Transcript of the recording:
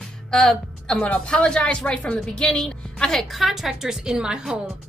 I'm going to apologize right from the beginning. I've had contractors in my home.